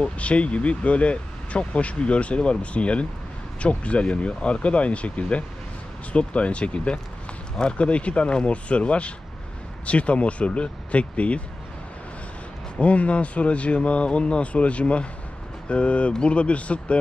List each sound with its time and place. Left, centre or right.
0.2 s speech: left
12.8 s speech: left